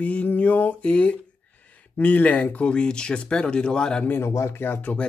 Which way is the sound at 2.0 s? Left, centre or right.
Left.